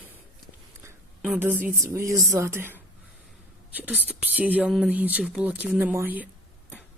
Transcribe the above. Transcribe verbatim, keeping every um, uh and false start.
Надо звідси вилізати. Через обсидіан в мене інших блоків немає.